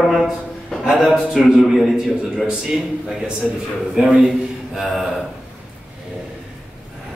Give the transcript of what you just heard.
Adapt to the reality of the drug scene. Like I said, if you have a very